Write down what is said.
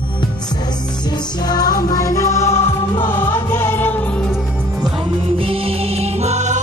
సస్యశ్యామలా మాతరం వందే.